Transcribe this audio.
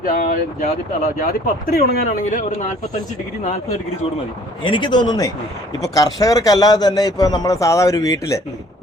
ജാതി പത്രി ഉണങ്ങാനാണെങ്കിൽ ഒരു 45 degree 40 degree ചൂട് മതി. എനിക്ക് തോന്നുന്നേ ഇപ്പൊ കർഷകർക്കല്ലാതെ തന്നെ ഇപ്പൊ നമ്മുടെ സാധാ ഒരു വീട്ടില്.